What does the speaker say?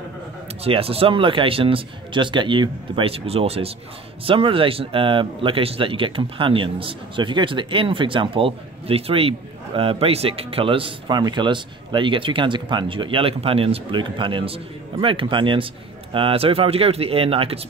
So yeah, so some locations just get you the basic resources. Some locations let you get companions. So if you go to the inn, for example, the three basic colours, primary colours, let you get three kinds of companions. You've got yellow companions, blue companions, and red companions. So if I were to go to the inn, I could